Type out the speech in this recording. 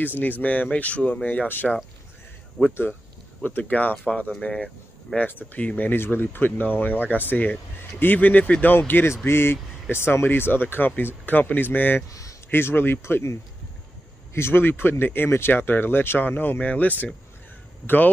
Seasonings, man. Make sure, man, y'all shop with the Godfather, man, Master P, man. He's really putting on, and like I said, even if it don't get as big as some of these other companies, man, he's really putting the image out there to let y'all know, man. Listen, go.